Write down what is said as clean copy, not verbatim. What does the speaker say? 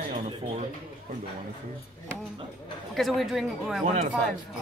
On a 4 or the 1 to 3. Okay, so we're doing 1 to 5.